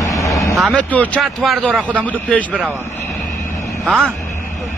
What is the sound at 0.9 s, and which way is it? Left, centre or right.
Speech, left.